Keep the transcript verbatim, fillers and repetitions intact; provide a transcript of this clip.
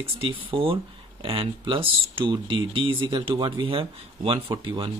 sixty-four and plus two d. D is equal to what we have? one forty-one.